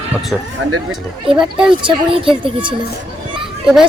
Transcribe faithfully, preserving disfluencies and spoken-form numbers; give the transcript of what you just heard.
আচ্ছা। এবারটাও ইচ্ছাপুরেই খেলতে গেছিলাম। এবার।